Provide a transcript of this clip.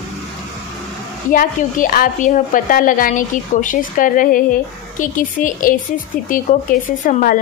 या क्योंकि आप यह पता लगाने की कोशिश कर रहे हैं कि किसी ऐसी स्थिति को कैसे संभालना।